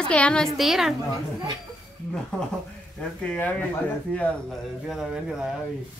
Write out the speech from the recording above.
Es que ya no estiran. No, es que Gaby decía la verga de Gaby.